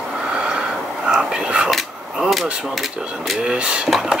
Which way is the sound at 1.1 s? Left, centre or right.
Centre.